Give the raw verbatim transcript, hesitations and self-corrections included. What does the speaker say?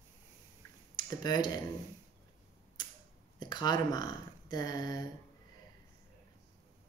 The burden, the karma, the